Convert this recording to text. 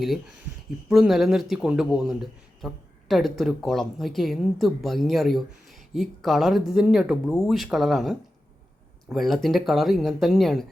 ഇപ്പോഴും നിലനിർത്തി കൊണ്ടുപോകുന്നുണ്ട്. തൊട്ടടുത്തൊരു കുളം നോക്കിയാൽ എന്ത് ഭംഗിയറിയോ. ഈ കളർ ഇത് തന്നെ കേട്ടോ, ബ്ലൂയിഷ് കളറാണ്. വെള്ളത്തിന്റെ കളർ ഇങ്ങനെ തന്നെയാണ്.